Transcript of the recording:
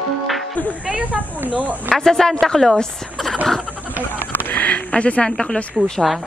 Kayo sa puno. Asa Santa Claus. Asa Santa Claus po siya.